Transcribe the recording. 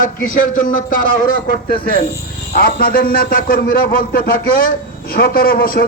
কিসের জন্য তাড়াহুড়া করতেছেন? আপনাদের নেতা কর্মীরা বলতে থাকে 17 বছর।